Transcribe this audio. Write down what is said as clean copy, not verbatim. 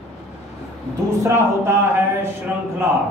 दूसरा होता है श्रृंखला।